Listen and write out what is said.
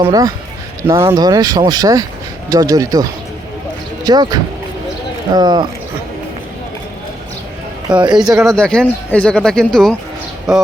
আমরা নানান ধরনের সমস্যায় জর্জরিত। যাক, এই জায়গাটা দেখেন, এই জায়গাটা কিন্তু।